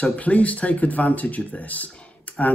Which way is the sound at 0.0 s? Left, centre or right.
Left.